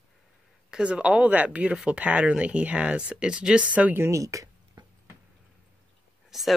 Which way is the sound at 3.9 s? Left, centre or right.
Right.